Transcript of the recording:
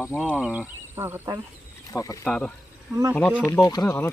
Mà tao cái ta thôi. Nó trốn đâu cái nó.